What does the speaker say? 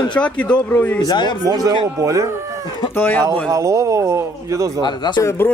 Čak i dobro i Ja možda je ovo bolje. To je bolje. Ali ovo je dosta dobro.